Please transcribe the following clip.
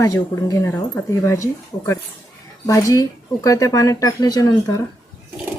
भाजी उकडून घेणार आहोत. आता ही भाजी उकळत्या पाण्यात टाकल्याच्या नंतर.